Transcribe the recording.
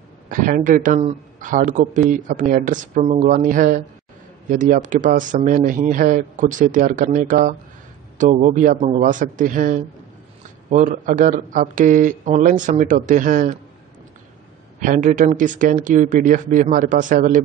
Hand written hard copy अपने address पर मंगवानी है, यदि आपके पास समय नहीं है खुद से तैयार करने का तो वो भी आप मंगवा सकते हैं। और अगर आपके ऑनलाइन सबमिट होते हैं, हैंड रिटन की स्कैन की हुई PDF भी हमारे पास अवेलेबल।